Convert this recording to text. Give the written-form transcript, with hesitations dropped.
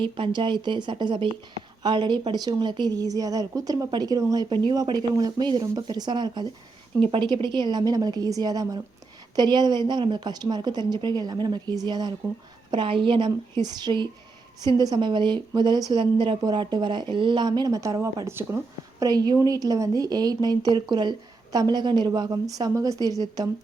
பஞ்சாயத்து, சட்டசபை ஆல்ரெடி படித்தவங்களுக்கு இது ஈஸியாக தான் இருக்கும். திரும்ப படிக்கிறவங்க, இப்போ நியூவாக படிக்கிறவங்களுக்குமே இது ரொம்ப பெருசாலாம் இருக்காது. நீங்கள் படிக்க படிக்க எல்லாமே நம்மளுக்கு ஈஸியாக தான் வரும். தெரியாத வரையும் தான் நம்மளுக்கு கஷ்டமாக இருக்கும். தெரிஞ்ச பிறகு எல்லாமே நம்மளுக்கு ஈஸியாக தான் இருக்கும். அப்புறம் ஐஎன்எம், ஹிஸ்ட்ரி, சிந்து சமவெளி, முதல் சுதந்திர போராட்டம் வர எல்லாமே நம்ம தரோவாக படிச்சுக்கணும். அப்புறம் யூனிட்டில் வந்து 8, 9 திருக்குறள், தமிழக நிர்வாகம், சமூக சீர்திருத்தம்.